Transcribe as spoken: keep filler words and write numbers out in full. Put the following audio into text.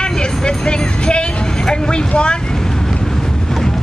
Is that things change, and we want.